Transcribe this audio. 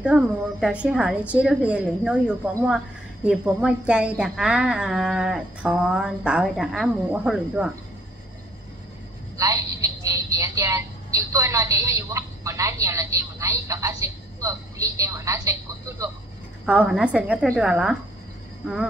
Tuaj mus rau sij hawm li 5 lub hli lwm hnub yus puas muaj cai rov qab thov ntawv rov qab mus ua hauj lwm dua? Lawv vim tias yus tuaj no ces yog yus ua hauv nab nyiam lawm ces hauv nab yeej rov qab xeem kuv tuaj, kuv li ces hauv nab xeem kuv tuaj dua. Hauv nab xeem koj tuaj dua los?